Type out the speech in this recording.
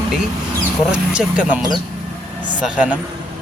വേണ്ടി കുറച്ചൊക്കെ നമ്മൾ സഹനം.